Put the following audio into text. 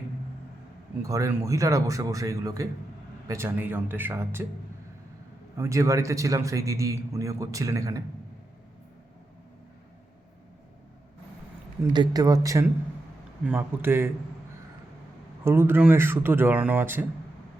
ঘরের মহিলারা বসে বসে এগুলোকে পেঁচান এই যন্ত্রের সাহায্যে। আমি যে বাড়িতে ছিলাম সেই দিদি উনিও করছিলেন এখানে। দেখতে পাচ্ছেন মাকুতে হলুদ রঙের সুতো জড়ানো আছে।